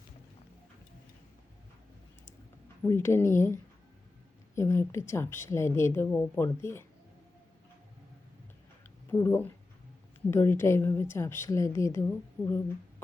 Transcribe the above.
উল্টে নিয়ে এবার একটু চাপ সেলাই দিয়ে দেবো ওপর দিয়ে। পুরো দড়িটা এইভাবে চাপ সেলাই দিয়ে দেবো পুরো।